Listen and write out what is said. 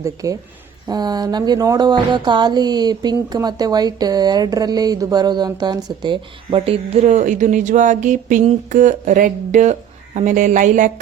ಇದಕ್ಕೆ. ನಮಗೆ ನೋಡುವಾಗ ಖಾಲಿ ಪಿಂಕ್ ಮತ್ತು ವೈಟ್ ಎರಡರಲ್ಲೇ ಇದು ಬರೋದು ಅಂತ ಅನಿಸುತ್ತೆ. ಬಟ್ ಇದು ನಿಜವಾಗಿ ಪಿಂಕ್, ರೆಡ್, ಆಮೇಲೆ ಲೈಲ್ಯಾಕ್.